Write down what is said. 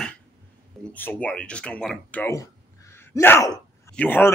So what, are you just gonna let him go? No! You heard.